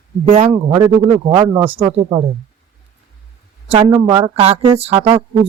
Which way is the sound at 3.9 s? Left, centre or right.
Centre.